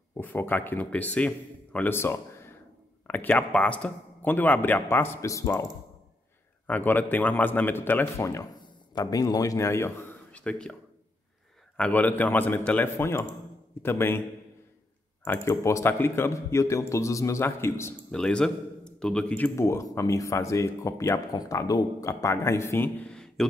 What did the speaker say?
Vou focar aqui no PC, olha só. Aqui é a pasta. Quando eu abrir a pasta, pessoal, agora tem um armazenamento do telefone, ó. Tá bem longe, né? Aí, ó. Está aqui, ó. Agora eu tenho um armazenamento do telefone, ó. E também aqui eu posso estar clicando e eu tenho todos os meus arquivos, beleza? Tudo aqui de boa, para mim fazer, copiar para o computador, apagar, enfim. Eu